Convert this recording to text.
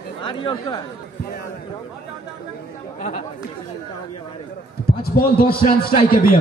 5 বল 10 run, স্ট্রাইকে।